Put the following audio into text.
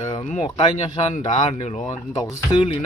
Muaj qaib nyob sab nrad nws los ntaus xwb li na.